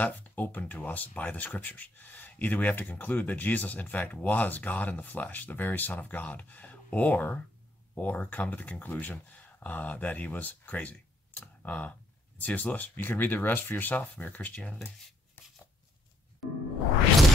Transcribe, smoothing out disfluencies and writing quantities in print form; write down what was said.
Left open to us by the Scriptures. Either we have to conclude that Jesus, in fact, was God in the flesh, the very Son of God, or come to the conclusion that he was crazy. C.S. Lewis, you can read the rest for yourself, Mere Christianity.